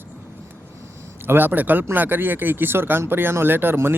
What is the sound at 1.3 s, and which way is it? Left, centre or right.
Speech, right.